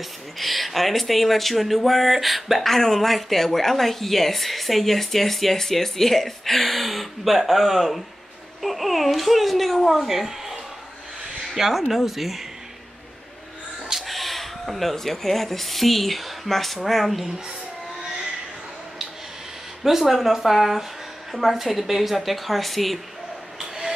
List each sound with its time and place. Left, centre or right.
0.4 s speech: centre
2.7 s speech: centre
11.5 s speech: centre
13.8 s speech: centre
19.8 s speech: centre